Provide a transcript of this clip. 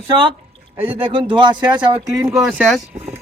দর্শক, এই যে দেখুন ধোয়া শেষ, আবার ক্লিন করা শেষ।